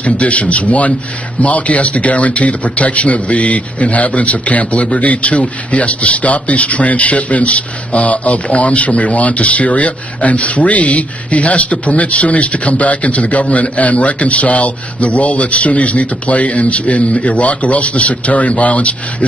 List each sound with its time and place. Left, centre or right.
0.0 s a man's voice: left